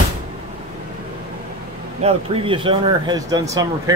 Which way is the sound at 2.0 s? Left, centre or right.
Centre.